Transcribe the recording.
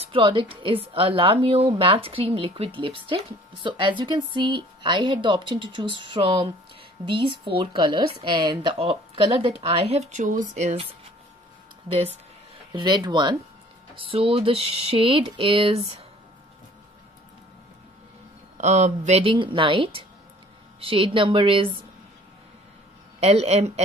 Product is a Lamio Matte Cream Liquid Lipstick. So as you can see, I had the option to choose from these four colors, and the color that I have chose is this red one. So the shade is Wedding Night. Shade number is LML.